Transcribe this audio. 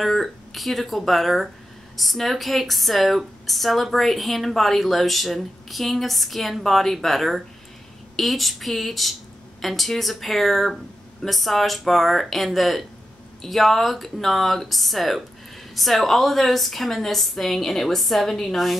Cuticle Butter, Snow Cake Soap, Celebrate Hand and Body Lotion, King of Skin Body Butter, Each Peach and Two's a Pair Massage Bar, and the Yogg Nog Soap. So all of those come in this thing, and it was $79.